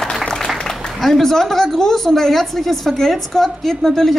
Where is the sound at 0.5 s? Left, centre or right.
Left.